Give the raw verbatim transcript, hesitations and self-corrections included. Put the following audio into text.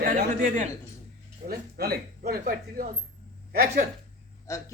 ডায়লগটা দিয়ে দেন। Rolling. Rolling. Rolling, five, three, action.